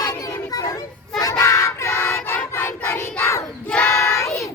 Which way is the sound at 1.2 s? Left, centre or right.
Left.